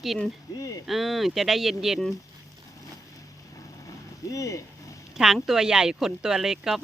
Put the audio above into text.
กิน จะได้เย็นๆ ช้างตัวใหญ่คนตัวเล็กก็